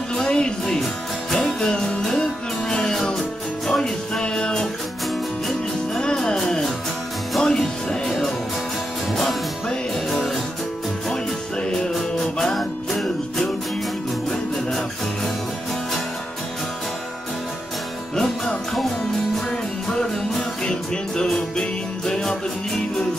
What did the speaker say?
Lazy, take a look around for yourself, then decide for yourself what is best for yourself. I just told you the way that I felt about cornbread and buttermilk and pinto beans. They ought to need us.